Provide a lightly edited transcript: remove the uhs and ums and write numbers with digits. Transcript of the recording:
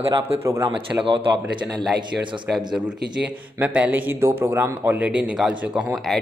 अगर आपको प्रोग्राम अच्छा लगा हो तो आप मेरे channel like share subscribe ज़रूर कीजिए। मैं पहले ही दो प्रोग्राम ऑलरेडी निकाल चुका हूँ।